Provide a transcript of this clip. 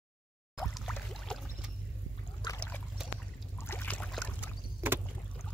(no speech)